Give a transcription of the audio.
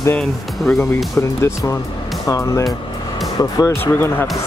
Then we're gonna be putting this one on there. But first we're gonna have to